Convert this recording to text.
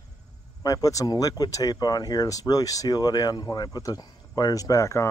Might put some Liquitape on here to really seal it in when I put the wires back on.